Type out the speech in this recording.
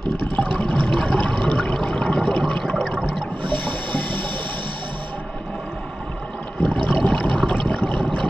(no speech)